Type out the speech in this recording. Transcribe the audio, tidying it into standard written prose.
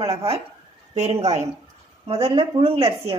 மிளகாய், பெருங்காயம். முதல்ல புழுங்கலரிசியை.